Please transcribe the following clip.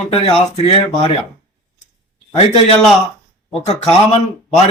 ఉంటుంది, ఆ స్త్రీయే భార్య. అయితే ఇలా ఒక కామన్ భార్య.